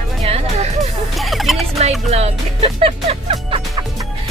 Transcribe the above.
Yeah. This is my vlog.